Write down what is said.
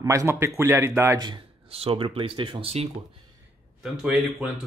Mais uma peculiaridade sobre o PlayStation 5, tanto ele quanto o